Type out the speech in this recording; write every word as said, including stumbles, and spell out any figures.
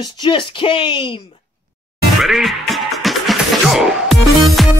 Just came! Ready? Go!